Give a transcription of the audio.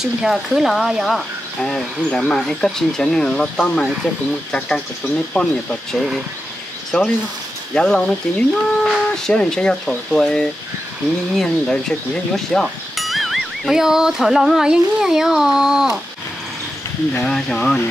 Chúng theo cứ lo vậy. À, nhưng mà em có chuyện chuyện nữa lo tao mà em cũng chả can của tụi mình bao nhiêu tao chế xó đi nó giá lâu nó chỉ nhớ nhớ xíu lên sẽ thổi tôi nhẹ nhẹ lên đấy sẽ cũng nhớ xíu. Ôi yo, thổi lâu nó là nhẹ nhẹ yo. Dạ.